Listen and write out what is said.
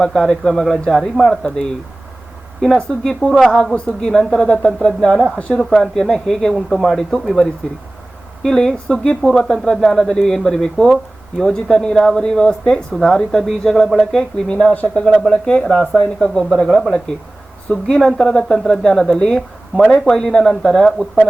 ಕಾರ್ಯಕ್ರಮಗಳ ಜಾರಿ ಮಾಡ್ತದೆ. ಇನ್ನು ಸುಗ್ಗಿ ಪೂರ್ವ ಹಾಗೂ ಸುಗ್ಗಿ ನಂತರದ ತಂತ್ರಜ್ಞಾನ ಹಸಿರು ಕ್ರಾಂತಿಯನ್ನು ಹೇಗೆ ಉಂಟು ಮಾಡಿತು, ವಿವರಿಸಿರಿ. ಇಲ್ಲಿ ಸುಗ್ಗಿ ಪೂರ್ವ ತಂತ್ರಜ್ಞಾನದಲ್ಲಿ ಏನು ಬರಿಬೇಕು? ಯೋಜಿತ ನೀರಾವರಿ ವ್ಯವಸ್ಥೆ, ಸುಧಾರಿತ ಬೀಜಗಳ ಬಳಕೆ, ಕ್ರಿಮಿನಾಶಕಗಳ ಬಳಕೆ, ರಾಸಾಯನಿಕ ಗೊಬ್ಬರಗಳ ಬಳಕೆ. ಸುಗ್ಗಿ ನಂತರದ ತಂತ್ರಜ್ಞಾನದಲ್ಲಿ ಮಳೆ ಕೊಯ್ಲಿನ ನಂತರ ಉತ್ಪನ್ನ.